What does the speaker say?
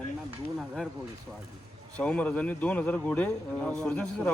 त्यांना 2000 घोडे स्वार दिले. शाहू महाराजांनी 2000 घोडे सुरजनसिंह.